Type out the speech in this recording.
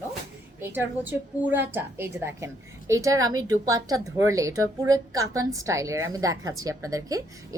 এটার হচ্ছে পুরাটা, এই যে দেখেন, এটার আমি দুপাট্টা ধরলে এটা পুরো কাতান স্টাইলের, আমি দেখাচ্ছি আপনাদেরকে।